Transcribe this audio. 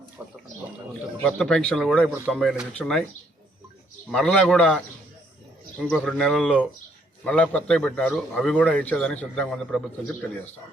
కొత్త పెన్షన్లు కూడా ఇప్పుడు 98 వచ్చున్నాయి. మరలా కూడా ఇంకొక 2 నెలల్లో మళ్ళా కొత్తవి పెట్టినారు, అవి కూడా ఇచ్చేదానికి సిద్ధంగా ఉంది ప్రభుత్వం చెప్పి తెలియజేస్తాం.